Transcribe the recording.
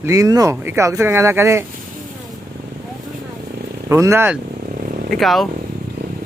Lino. Ikaw, gusto kang anak kani? Ronald. Ikaw?